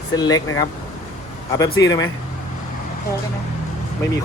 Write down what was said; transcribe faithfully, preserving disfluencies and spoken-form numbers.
เส้นเล็กนะครับ เอาเป๊ปซี่ได้ไหม โค้กได้ไหม ไม่มี